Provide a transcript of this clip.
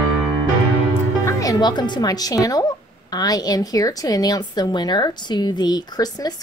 Hi, and welcome to my channel. I am here to announce the winner to the Christmas